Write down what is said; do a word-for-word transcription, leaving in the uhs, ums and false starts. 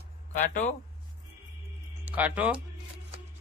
काटो काटो।